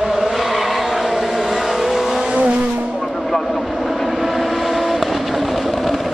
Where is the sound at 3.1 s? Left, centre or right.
Centre.